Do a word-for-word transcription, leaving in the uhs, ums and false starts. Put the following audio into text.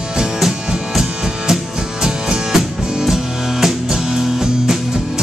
(no speech)